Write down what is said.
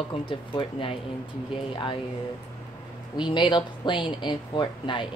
Welcome to Fortnite, and today we made a plane in Fortnite.